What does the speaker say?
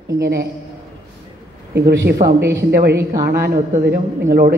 ഇങ്ങനെ കൃഷി ഫൗണ്ടേഷന്റെ വഴി കാണാനൊത്തതിനും നിങ്ങളോട്.